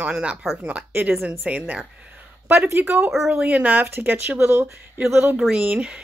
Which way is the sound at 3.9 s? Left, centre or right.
Right.